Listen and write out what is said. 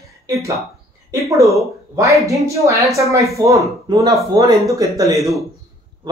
ఇట్లా. ఇప్పుడు why didn't you answer my phone? నువ్వు నా ఫోన్ ఎందుకు ఎత్తలేదు?